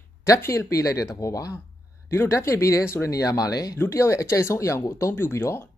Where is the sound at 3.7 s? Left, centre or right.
Left.